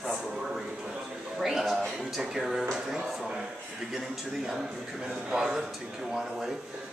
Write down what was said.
Proper way to put it. Great. We take care of everything from the beginning to the end. You come into the bottler, take your wine away.